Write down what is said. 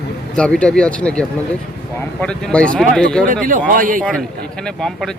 দাবি টাবি আছে নাকি আপনাদের? বা বাম্পারের জন্য তো নয়, speed breaker? করে দিলে হয় এইখানটা। এখানে বাম্পারের।